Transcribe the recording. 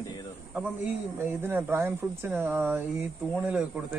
അപ്പം ഈ ഇതിന് ഡ്രാഗൺ ഫ്രൂട്ട്സിന് ഈ തൂണിൽ കൊടുത്ത.